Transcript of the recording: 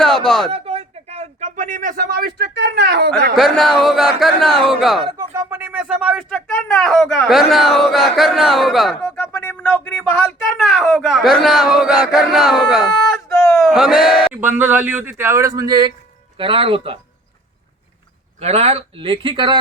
जिंदाबाद। को कंपनी में समाविष्ट करना होगा। करना होगा, करना होगा। को कंपनी में समाविष्ट करना होगा। करना होगा, करना होगा। को कंपनी में नौकरी बहाल करना होगा। करना होगा, करना होगा। आवाज दो। हमें बंद झाली होती त्यावेळेस म्हणजे एक करार होता, करार, लेखी करार.